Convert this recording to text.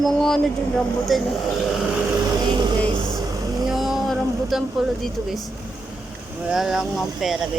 Mga ano dyan, rambutan. Ayun guys. Yun yung mga rambutan pala dito guys. Wala lang ang pera guys.